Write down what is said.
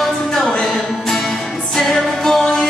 To know him and stand before.